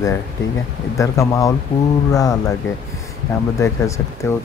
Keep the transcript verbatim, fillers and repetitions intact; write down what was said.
ठीक है। इधर का माहौल पूरा अलग है। यहाँ पे देख सकते हो।